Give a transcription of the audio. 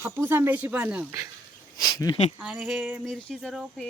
हापूस आंब्याची पानं आणि हे मिरचीचं रोप हे.